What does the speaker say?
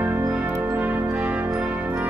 (no speech)